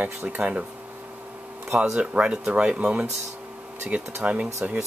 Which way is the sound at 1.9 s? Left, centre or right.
Right.